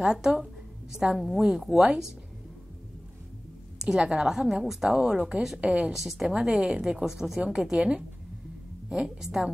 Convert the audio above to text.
Gato, están muy guays. Y la calabaza me ha gustado lo que es el sistema de construcción que tiene, ¿eh? Está